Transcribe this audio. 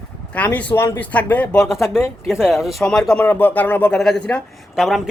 Kameez one piece থাকবে, বরকা থাকবে, ঠিক আছে? সময়ের কারণে বরকা দেখা যাচ্ছে না। তারপর আমি।